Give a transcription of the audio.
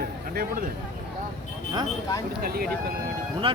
அண்டையை போடுது. முன்னாடி.